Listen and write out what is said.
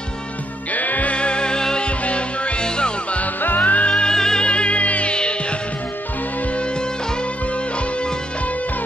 Girl, your memory's on my mind.